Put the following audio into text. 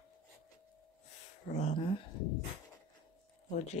From OJ.